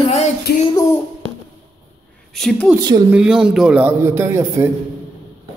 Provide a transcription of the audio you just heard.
נראה כאילו שיפוץ של $1,000,000, יותר יפה.